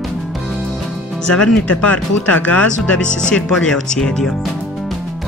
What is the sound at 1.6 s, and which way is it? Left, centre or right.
Speech, left.